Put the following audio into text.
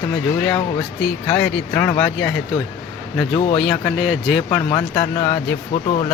તમે જોઈ રહ્યા હો, વસ્તી ખાય રહી, 3 વાગ્યા છે તોય. ને જુઓ, અહીંયા કને જે પણ માનતાના જે ફોટો.